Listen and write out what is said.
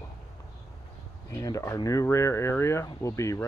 And our new rare area will be right